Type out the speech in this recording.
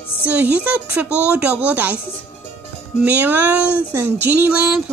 So here's a triple or double dice, mirrors and genie lamps.